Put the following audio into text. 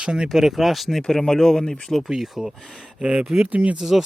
Перекрашений, перемальований, пішло-поїхало. Повірте мені, це зовсім.